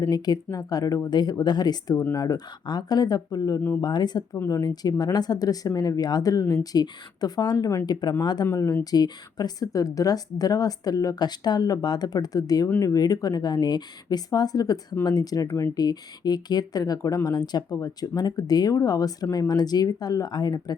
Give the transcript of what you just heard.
కీర్తనాకారుడు ఉదహరిస్తూ ఉన్నాడు. ఆకలి దప్పుల్లోనూ, బానిసత్వంలో నుంచి, మరణ సదృశ్యమైన వ్యాధుల నుంచి, తుఫాన్లు వంటి ప్రమాదముల నుంచి, ప్రస్తుత దురవస్థల్లో, కష్టాల్లో బాధపడుతూ దేవుణ్ణి వేడుకొనగానే విశ్వాసులకు సంబంధించినటువంటి ఈ కీర్తనగా కూడా మనం చెప్పవచ్చు. మనకు దేవుడు అవసరమై మన జీవితాల్లో ఆయన.